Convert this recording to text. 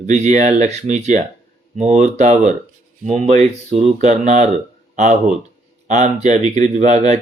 विजयालक्ष्मीच्या मुहूर्तावर मुंबईत सुरू करणार आहोत. आमच्या विक्री विभागाचे.